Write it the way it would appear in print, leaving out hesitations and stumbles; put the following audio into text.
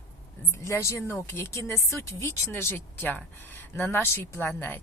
Для жінок, які несуть вічне життя на нашій планеті.